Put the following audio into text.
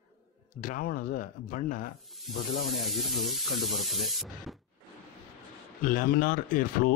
ದ್ರಾವಣದ ಬಣ್ಣ ಬದಲಾವಣೆ ಆಗಿರುವುದು ಕಂಡುಬರುತ್ತದೆ. Laminar airflow.